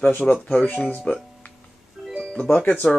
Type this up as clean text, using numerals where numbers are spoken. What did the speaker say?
Special about the potions, but the buckets are